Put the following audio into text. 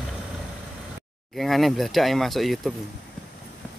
Gengane bladak yang masuk YouTube ini.